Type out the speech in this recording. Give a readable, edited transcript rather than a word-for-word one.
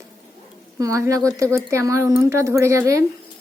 মশলা করতে করতে আমার উনুনটা ধরে যাবে।